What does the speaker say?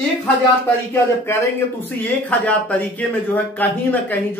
1000 तरीका जब करेंगे तो उसी 1000 तरीके में जो है कहीं ना कहीं।